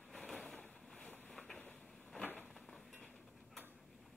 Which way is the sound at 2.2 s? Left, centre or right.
Left.